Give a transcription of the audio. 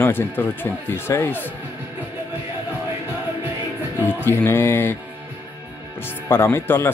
1986 y tiene, pues, para mí todas las